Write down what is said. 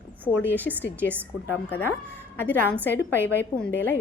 Fold చేసి stitch చేసుకుంటాం కదా, అది రాంగ్ సైడ్ పై వైపు ఉండేలా.